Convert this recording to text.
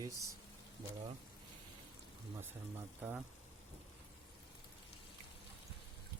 বড় মাছের মাথা।